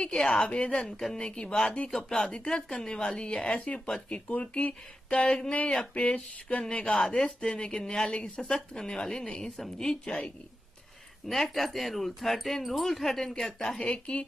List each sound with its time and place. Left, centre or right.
0.0 s speech: centre
0.8 s speech: centre
1.1 s speech: left
1.9 s a woman's voice: centre
2.2 s a woman's voice: left
11.2 s speech: centre
13.6 s speech: centre